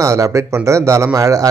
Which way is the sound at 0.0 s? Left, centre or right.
Right.